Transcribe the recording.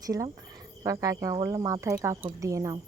ছিলাম। এবার কাকিমা বললো মাথায় কাপড় দিয়ে নাও।